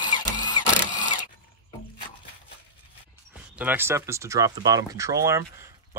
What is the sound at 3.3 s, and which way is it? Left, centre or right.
Speech, centre.